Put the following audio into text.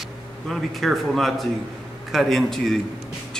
You want to be careful not to cut into